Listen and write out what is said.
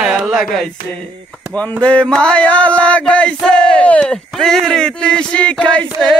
লাগাইছে, বন্দে মায়া লাগাইছে, প্রীতি শিখাইছে।